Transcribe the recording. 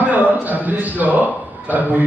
화면 잘 들리시죠? 잘 보이고.